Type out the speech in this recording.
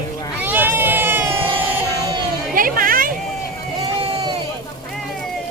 ยายไหม